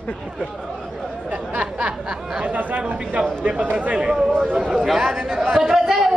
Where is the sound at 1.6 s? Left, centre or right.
Right.